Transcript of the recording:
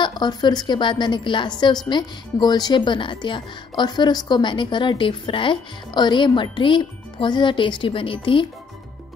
और फिर उसके बाद मैंने ग्लास से उसमें गोल शेप बना दिया और फिर उसको मैंने करा डीप फ्राई। और ये मटरी बहुत ज़्यादा टेस्टी बनी थी।